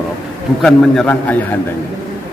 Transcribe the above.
Bukan menyerang ayahandanya.